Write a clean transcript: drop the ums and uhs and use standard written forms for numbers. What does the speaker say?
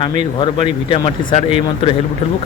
স্বামীর ঘর বাড়ি ভিটা মাটি ছাড়, এই মন্ত্র হেলবু ঠেলবু।